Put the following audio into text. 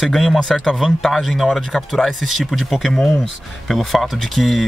Você ganha uma certa vantagem na hora de capturar esse tipo de Pokémons, pelo fato de que